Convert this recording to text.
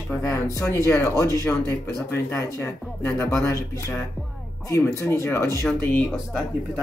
Pojawiają co niedzielę o 10, zapamiętajcie, na banerze piszę filmy co niedzielę o 10 i ostatnie pytanie.